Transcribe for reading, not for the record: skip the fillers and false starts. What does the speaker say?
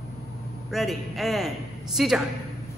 Ready, and 시작.